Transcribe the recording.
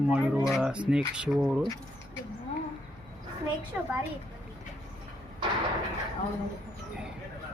ಮಾಡಿರುವ ಸ್ನೇಕ್ ಶಿವ ಅವರು. Snake show ಬಾರಿ.